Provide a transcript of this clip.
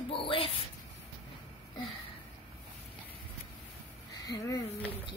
With. I really.